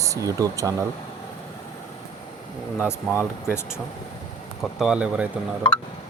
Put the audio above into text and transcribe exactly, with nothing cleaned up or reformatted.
YouTube channel. నా small request, కొత్త వాళ్ళు ఎవరైతే ఉన్నారో.